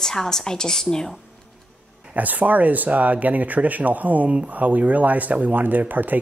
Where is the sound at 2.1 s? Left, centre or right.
Right.